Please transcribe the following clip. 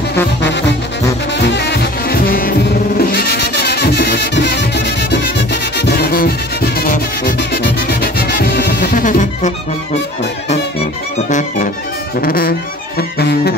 (no speech)